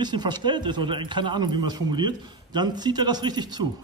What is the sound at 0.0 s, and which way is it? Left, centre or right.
A man's voice, centre.